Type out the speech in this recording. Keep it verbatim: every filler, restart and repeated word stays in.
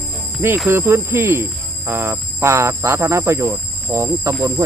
นี่คือพื้นที่อ่าป่าสาธารณประโยชน์ของตำบลห้วย